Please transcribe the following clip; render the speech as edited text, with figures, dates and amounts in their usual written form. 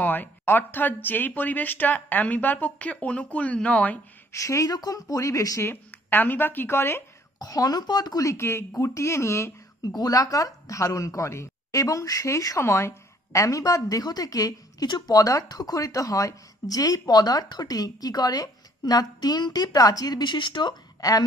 হয়, অর্থাৎ যেই পরিবেশটা অ্যামিবার পক্ষে অনুকূল নয়, সেই রকম পরিবেশে অ্যামিবা কি করে? ক্ষণপদগুলিকে গুটিয়ে নিয়ে গোলাকার ধারণ করে এবং সেই সময় অ্যামিবার দেহ থেকে কিছু পদার্থ ক্ষরিত হয়, যেই পদার্থটি কি করে না তিনটি প্রাচীর বিশিষ্ট।